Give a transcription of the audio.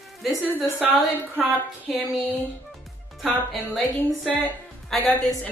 This is the solid crop cami top and legging set. I got this in